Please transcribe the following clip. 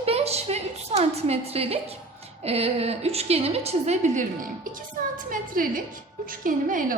5 ve 3 santimetrelik üçgenimi çizebilir miyim? 2 santimetrelik üçgenimi ele